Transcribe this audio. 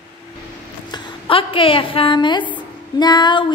Okay يا خامس، now.